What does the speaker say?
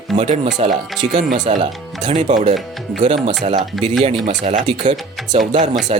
Mutton मसाला, chicken मसाला, धणे powder, गरम मसाला, बिर्याणी मसाला, तिखट चवदार मसाले.